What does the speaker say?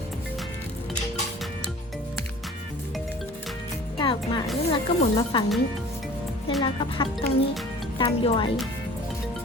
กางออกมาแล้วเราก็หมุนมาฝั่งนี้ แล้วเราก็พับตรงนี้ตามยอย